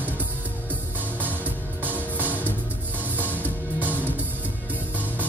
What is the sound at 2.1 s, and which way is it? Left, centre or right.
Music, right.